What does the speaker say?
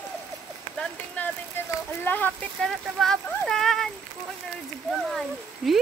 Landing natin yan, oh. Allah, hapit na na maabutan. Kuha na rin naman.